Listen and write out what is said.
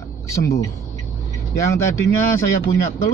sembuh. Yang tadinya saya punya keluhan.